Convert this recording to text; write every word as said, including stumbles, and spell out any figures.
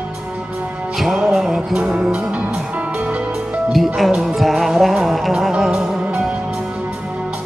Kaulah aku di antara.